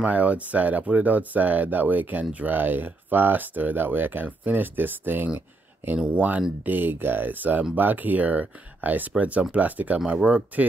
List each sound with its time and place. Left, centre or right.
0.0 s speech: right
6.1 s speech: right
9.9 s speech: right